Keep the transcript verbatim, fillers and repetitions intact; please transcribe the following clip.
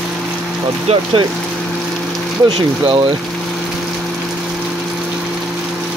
A duct tape bushing fella.